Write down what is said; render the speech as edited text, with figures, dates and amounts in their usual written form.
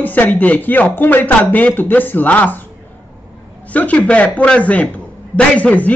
CLD aqui, ó, como ele está dentro desse laço, se eu tiver, por exemplo, 10 resíduos,